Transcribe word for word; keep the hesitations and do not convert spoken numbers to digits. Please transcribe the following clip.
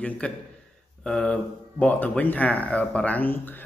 យើងគិតអឺបកទៅវិញថាបារាំង។